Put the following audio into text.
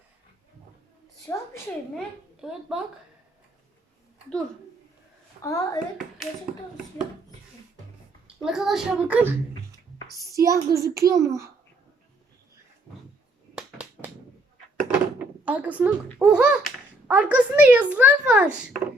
Siyah bir şey mi? Evet bak. Dur. Aa evet, gerçekten siyah. Arkadaşlar bakın. Siyah gözüküyor mu? Arkasında, oha! Arkasında yazılar var.